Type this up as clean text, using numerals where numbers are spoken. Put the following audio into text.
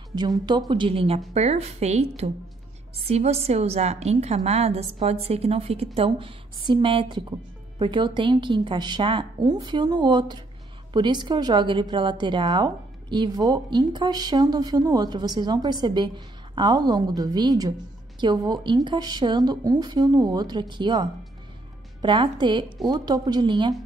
De um topo de linha perfeito, se você usar em camadas, pode ser que não fique tão simétrico, porque eu tenho que encaixar um fio no outro. Por isso que eu jogo ele pra lateral e vou encaixando um fio no outro. Vocês vão perceber ao longo do vídeo que eu vou encaixando um fio no outro aqui, ó, pra ter o topo de linha.